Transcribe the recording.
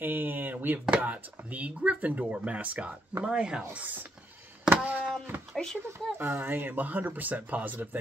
And we have got the Gryffindor mascot, My House. Are you sure about that? I am 100% positive.